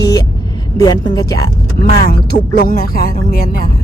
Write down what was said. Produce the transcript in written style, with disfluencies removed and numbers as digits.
เดือนเพิ่นก็จะม้างทุบลงนะคะ โรงเรียนเนี่ยค่ะ